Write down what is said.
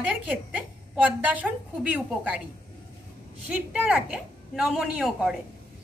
তাদের ক্ষেত্রে পদ্মাসন খুবই উপকারী। শিরদাঁড়াকে নমনীয় করে।